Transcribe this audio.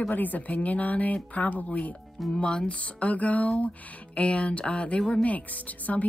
Everybody's opinion on it probably months ago, and they were mixed. Some